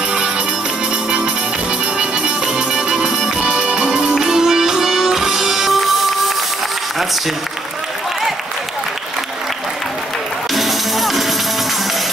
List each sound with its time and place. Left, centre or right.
2.0 s music: right; by 6.3 s centre
10.5 s music: centre